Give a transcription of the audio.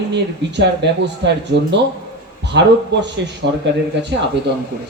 আইনের বিচার ব্যবস্থার জন্য ভারতবর্ষের সরকারের কাছে আবেদন করেছে।